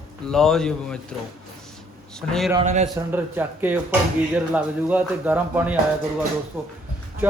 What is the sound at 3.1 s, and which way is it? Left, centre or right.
A man's voice, centre.